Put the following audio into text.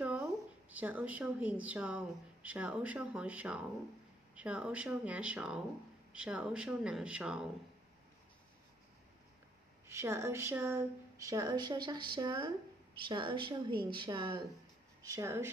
Số, sờ ô sô huyền sồ, sờ ô sô hội sổ, sờ ô sô ngã sổ, sờ ô sô nặng sổ. Sờ ơ sơ, sờ ơ sơ sắc sớ, sờ ơ sơ huyền sờ, sờ ơ.